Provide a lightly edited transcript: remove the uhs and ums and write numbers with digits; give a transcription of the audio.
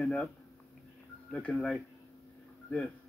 End up looking like this.